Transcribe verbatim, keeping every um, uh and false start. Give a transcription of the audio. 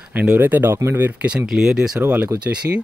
And ఎవరైతే document verification clear చేస్తారో వాళ్ళకి వచ్చేసి.